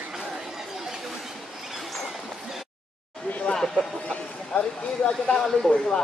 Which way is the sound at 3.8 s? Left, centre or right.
Right.